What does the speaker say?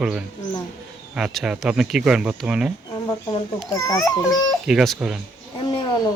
করবেন? না। আচ্ছা, তো আপনি কি করেন বর্তমানে? আমি বর্তমান টুকটাক কাজ করি। কি কাজ করেন? এমনি।